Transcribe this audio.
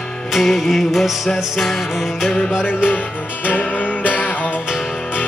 Hey, what's that sound? Everybody look what's going down.